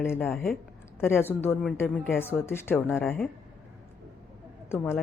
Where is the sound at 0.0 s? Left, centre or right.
Centre.